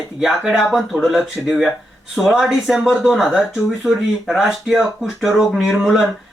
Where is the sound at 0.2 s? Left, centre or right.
Centre.